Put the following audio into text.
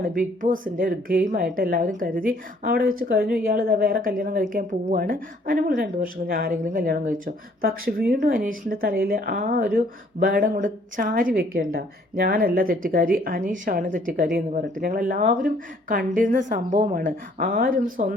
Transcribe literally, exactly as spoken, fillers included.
Big ബോസിന്റെ ഒരു ഗെയിമായിട്ട് എല്ലാവരും കരുതി അവിടെ വെച്ച് കഴിഞ്ഞു. ഇയാൾ ഇതാ വേറെ കല്യാണം കഴിക്കാൻ പോവുകയാണ്. അനുമോൾ രണ്ട് വർഷം കഴിഞ്ഞ് ആരെങ്കിലും കല്യാണം കഴിച്ചോ. പക്ഷെ വീണ്ടും അനീഷിന്റെ തലയിൽ ആ ഒരു ബേഡം കൊണ്ട് ചാരി വെക്കേണ്ട, ഞാനല്ല തെറ്റുകാരി, അനീഷാണ് തെറ്റുകാരി എന്ന് പറഞ്ഞിട്ട് ഞങ്ങളെല്ലാവരും കണ്ടിരുന്ന സംഭവമാണ്. ആരും സ്വന്തം.